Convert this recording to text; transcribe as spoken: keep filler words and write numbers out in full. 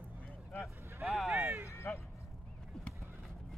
Five. Go.